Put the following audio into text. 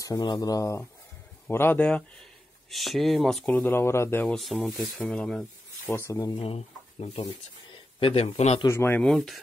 Femela de la Oradea și masculul de la Oradea o să montez femela mea scoasă din Tomiță. Vedem, până atunci mai e mult.